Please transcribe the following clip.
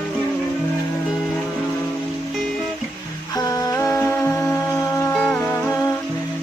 Ha.